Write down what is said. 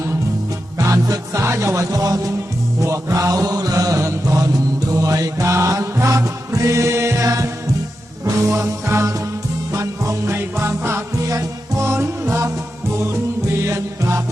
การศึกษาเยาวชน พวกเราเริ่มต้นด้วยการรักเรียน รวมกัน มันคงในความภาคเพียรผลลัพธ์หมุนเวียนกลับ